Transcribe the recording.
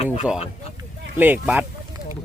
12 เลขบัตร